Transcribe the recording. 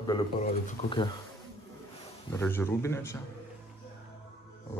Galiu parodyti, kokia graži rūbinė čia.